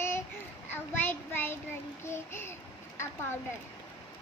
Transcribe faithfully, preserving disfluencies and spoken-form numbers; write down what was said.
White white रंग के powder.